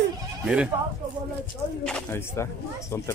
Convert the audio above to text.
Miren. Ahí está. Son.